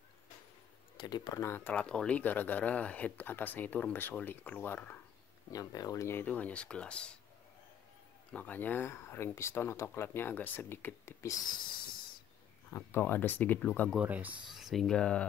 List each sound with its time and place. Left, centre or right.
0.9 s speech: left
1.3 s speech: left
1.6 s speech: centre
5.5 s speech: left
6.2 s speech: centre
8.3 s speech: centre
12.7 s speech: left
13.9 s speech: centre
14.5 s speech: centre